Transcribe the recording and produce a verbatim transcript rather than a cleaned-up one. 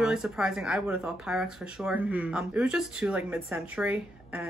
Really surprising. I would have thought Pyrex for sure. Mm-hmm. Um, it was just too like mid-century. And